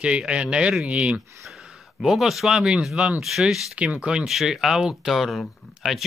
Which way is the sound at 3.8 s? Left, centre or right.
Right.